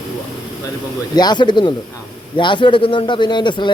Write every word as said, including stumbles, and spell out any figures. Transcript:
ഉവ്വ. അതിൽ പങ്കുവച്ചു. ഗ്യാസ് എടുക്കുന്നുണ്ട്. ആ. ഗ്യാസ് എടുക്കുന്നുണ്ട്. പിന്നെ അതിന്റെ.